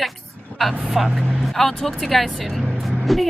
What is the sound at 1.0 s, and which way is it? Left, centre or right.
A woman's voice, centre.